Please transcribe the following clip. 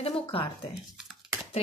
Dăm o carte.